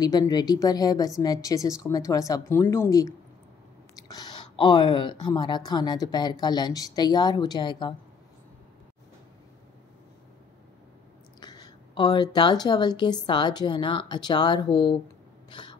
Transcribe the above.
तकरीबन रेडी पर है। बस मैं अच्छे से इसको मैं थोड़ा सा भून लूँगी और हमारा खाना दोपहर का लंच तैयार हो जाएगा। और दाल चावल के साथ जो है ना अचार हो।